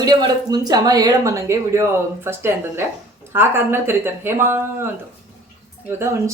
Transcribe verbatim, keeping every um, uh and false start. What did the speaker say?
Video ಮಾಡೋಕ್ಕೆ ಮುಂಚೆ ಅಮ್ಮ ಹೇಳಮ್ಮ ನನಗೆ ವಿಡಿಯೋ ಫಸ್ಟೇ ಅಂತಂದರೆ, ಹಾಕಾದ್ಮೇಲೆ ಕರೀತಾರೆ ಹೇಮಾ ಅಂತ. ಇವಾಗ.